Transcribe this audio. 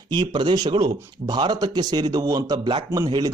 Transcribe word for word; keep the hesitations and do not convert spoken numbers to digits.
ಈ ಪ್ರದೇಶಗಳು ಭಾರತಕ್ಕೆ ಸೇರಿದವು ಅಂತ ಬ್ಲ್ಯಾಕ್ಮನ್ ಹೇಳಿದ.